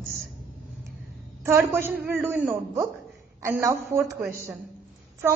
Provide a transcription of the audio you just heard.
Third question we will do in notebook. And now fourth question. From